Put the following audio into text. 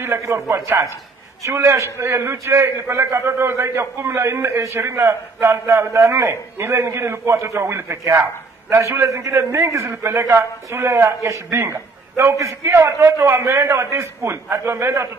Lakini walikuwa chache. Shule ya Luche ilipeleka watoto zaidi ya 14, 24. Ile nyingine ilikuwa watoto wawili peke yao, na shule zingine mingi zilipeleka shule ya Shibinga. Na ukisikia watoto wameenda wa day school, ati wameenda watoto.